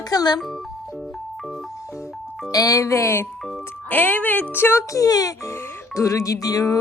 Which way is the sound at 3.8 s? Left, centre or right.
Left.